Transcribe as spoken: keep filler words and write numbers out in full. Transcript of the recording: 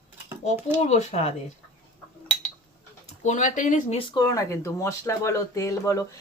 অপূর্ব স্বাদের। কোনো একটা জিনিস মিস করো না কিন্তু, মশলা বলো, তেল বলো।